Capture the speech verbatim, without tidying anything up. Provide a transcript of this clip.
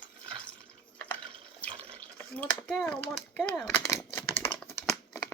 หมดแก้ว หมดแก้ว